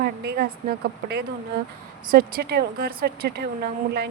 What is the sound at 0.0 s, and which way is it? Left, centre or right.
Speech, right.